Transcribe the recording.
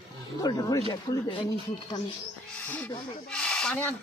দড়িটা খুলে দেয়, খুলে দেয়। পানি আন।